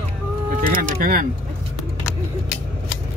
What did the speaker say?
Pegangan, pegangan.